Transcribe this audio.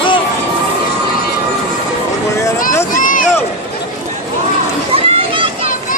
One way out of nothing. Go!